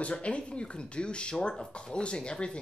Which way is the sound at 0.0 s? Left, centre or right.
Left.